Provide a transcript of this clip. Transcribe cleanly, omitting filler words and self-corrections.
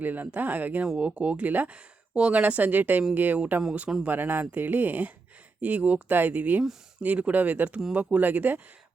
ಅಂತ. ಹಾಗಾಗಿ ನಾವು ಹೋಗಲಿಲ್ಲ. ಹೋಗೋಣ, ಸಂಜೆ ಟೈಮ್ಗೆ ಊಟ ಮುಗಿಸ್ಕೊಂಡು ಬರೋಣ ಅಂತೇಳಿ ಈಗ ಹೋಗ್ತಾ ಇದ್ದೀವಿ. ಇಲ್ಲಿ ಕೂಡ ವೆದರ್ ತುಂಬ ಕೂಲಾಗಿದೆ.